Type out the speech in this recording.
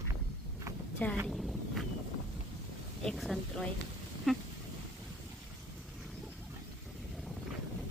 ચાર એક સંતરો આવ્યો.